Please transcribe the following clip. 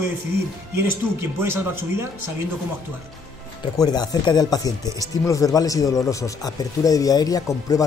Decidir y eres tú quien puede salvar su vida sabiendo cómo actuar. Recuerda, acércate al paciente, estímulos verbales y dolorosos, apertura de vía aérea, comprueba.